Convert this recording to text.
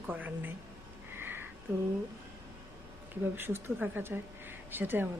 করার নেই। তো কীভাবে সুস্থ থাকা যায় সেটাই আমাদের।